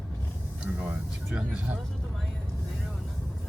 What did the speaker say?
그거 직주했는데 걸어서도 많이 내려오나?